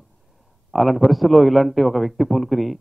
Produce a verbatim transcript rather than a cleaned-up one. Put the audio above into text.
అలాంటి పరిస్థితుల్లో ఇలాంటి ఒక వ్యక్తి పూనుకుని.